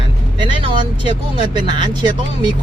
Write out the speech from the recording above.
แต่แน่นอนเชียร์กู้เงินเป็นล้านเชียร์ต้องมี